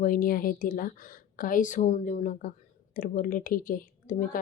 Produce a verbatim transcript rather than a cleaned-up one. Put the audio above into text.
वहिनी आहे तिला काहीच होऊन देऊ नका. तर बोलले, ठीक आहे, तुम्ही काय.